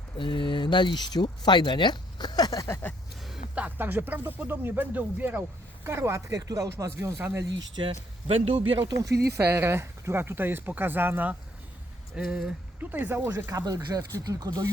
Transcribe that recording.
Na liściu. Fajne, nie? Tak, także prawdopodobnie będę ubierał karłatkę, która już ma związane liście. Będę ubierał tą filiferę, która tutaj jest pokazana. Tutaj założę kabel grzewczy tylko do